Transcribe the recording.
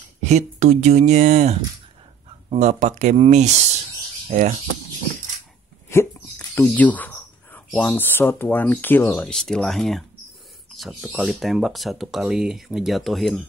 Hit 7 nya nggak pakai miss ya. Hit 7, one shot one kill istilahnya. Satu kali tembak, satu kali ngejatuhin.